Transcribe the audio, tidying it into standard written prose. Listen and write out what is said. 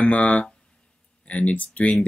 And it's doing